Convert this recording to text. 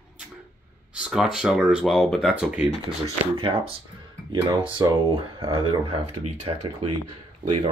Scotch cellar as well, but that's okay because they're screw caps, you know, so they don't have to be technically laid